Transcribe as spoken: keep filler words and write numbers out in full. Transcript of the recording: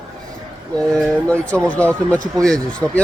E, No i co można o tym meczu powiedzieć? No,